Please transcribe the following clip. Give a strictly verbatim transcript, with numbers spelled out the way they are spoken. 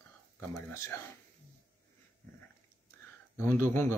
頑張りますよ。うん、本当今回。